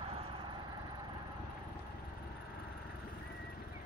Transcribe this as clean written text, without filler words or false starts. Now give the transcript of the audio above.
(no speech)